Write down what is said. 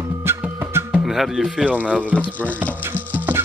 And how do you feel now that it's burned?